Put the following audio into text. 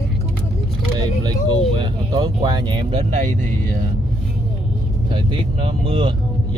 Đây Pleiku, tối qua nhà em đến đây thì thời tiết nó mưa.